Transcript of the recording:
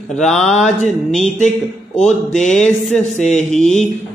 राजनीतिक उद्देश्य से ही।